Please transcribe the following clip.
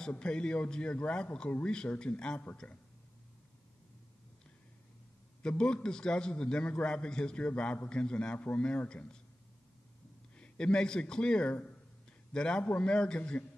Of Paleogeographical Research in Africa. The book discusses the demographic history of Africans and Afro-Americans. It makes it clear that Afro-Americans